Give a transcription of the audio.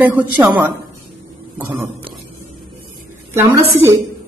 হচ্ছে আমার ঘনত্ব। তাহলে আমরা আসছি যে